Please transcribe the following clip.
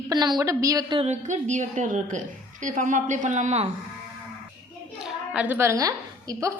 இப்போ நம்ம கிட்ட பி வெக்டர் இருக்குது, டி வெக்டர் இருக்குது. இது ஃபார்முலா அப்ளை பண்ணலாமா? அடுத்து பாருங்கள், இப்போ.